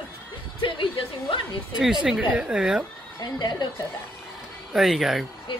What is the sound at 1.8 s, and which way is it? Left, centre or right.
A woman's voice, centre.